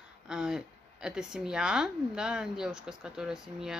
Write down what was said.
Это семья, да, девушка, с которой семья.